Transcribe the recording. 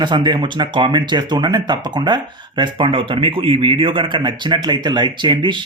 సందేహం వచ్చినా కామెంట్ చేస్తూ ఉండండి, నేను తప్పకుండా రెస్పాండ్ అవుతాను. మీకు ఈ వీడియో కనుక నచ్చినట్లయితే లైక్ చేయండి.